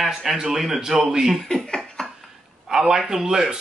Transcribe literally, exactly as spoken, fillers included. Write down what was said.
Angelina Jolie. I like them lips.